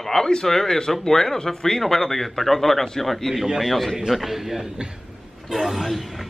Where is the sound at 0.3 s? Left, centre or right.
Centre.